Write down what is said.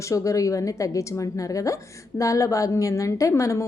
Sugar ఇవన్నీ తగ్గించమంటున్నారు కదా. దానిలో భాగంగా ఏంటంటే మనము